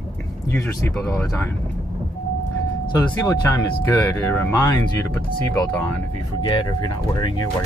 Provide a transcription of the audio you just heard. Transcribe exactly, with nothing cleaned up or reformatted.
Use your seatbelt all the time. So the seatbelt chime is good. It reminds you to put the seatbelt on if you forget or if you're not wearing it while